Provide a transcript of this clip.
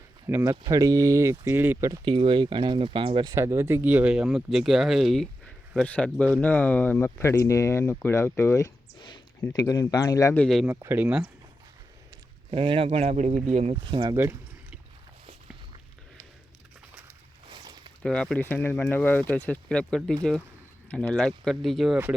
અને મગફળી પીળી પડતી હોય, ઘણાને વરસાદ વધી ગયો હોય, અમુક જગ્યા હોય એ વરસાદ બહુ ન મગફળીને અનુકૂળ આવતો હોય, જેથી કરીને પાણી લાગી જાય મગફળીમાં. તો એના પણ આપણે વિડીયો મૂકીશું આગળ. તો આપણી ચેનલમાં નવા હોય તો સબસ્ક્રાઈબ કરી દીજો અને લાઈક કરી દીજો. આપણે.